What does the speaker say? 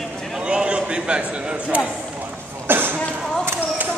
I'm going to go beanbag soon. Yes. And also.